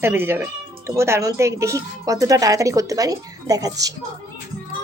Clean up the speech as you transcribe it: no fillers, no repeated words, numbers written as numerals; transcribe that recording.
বেজে যাবে, তবুও তার মধ্যে দেখি কতটা তাড়াতাড়ি করতে পারি, দেখাচ্ছি।